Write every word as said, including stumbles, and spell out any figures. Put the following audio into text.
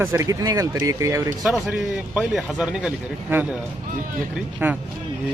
Sir, किती निघाल तरी एकरी ॲव्हरेज? सरासरी पहिले हजार निघाली करेक्ट हा. पहिल्या ए- एकरी. हां. हे.